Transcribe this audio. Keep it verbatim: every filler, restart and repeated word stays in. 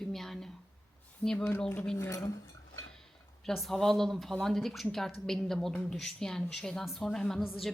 Yani. Niye böyle oldu bilmiyorum. Biraz hava alalım falan dedik çünkü artık benim de modum düştü yani bu şeyden sonra hemen hızlıca.